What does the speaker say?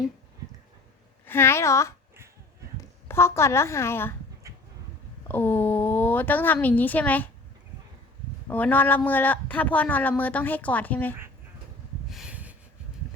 หายเหรอ พ่อกอดแล้วหายเหรอ โอ้ต้องทำอย่างนี้ใช่ไหม โอ้นอนละเมอแล้ว ถ้าพ่อนอนละเมอต้องให้กอดใช่ไหม